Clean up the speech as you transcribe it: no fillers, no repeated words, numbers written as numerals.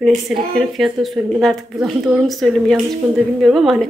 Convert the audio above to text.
Güneş seleklerin fiyatını söyleyeyim. Ben artık buradan doğru mu söylüyorum yanlış mı da bilmiyorum ama hani.